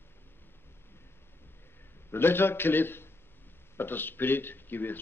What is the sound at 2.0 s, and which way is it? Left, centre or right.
A man's voice, left.